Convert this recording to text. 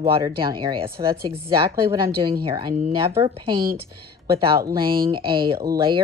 Watered down area. So that's exactly what I'm doing here. I never paint without laying a layer.